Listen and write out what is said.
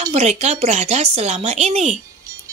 Mereka berada selama ini?